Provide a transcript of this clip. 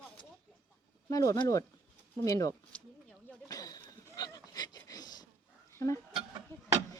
มาโหลด มาโหลด บ่เหม็นดอก มา มา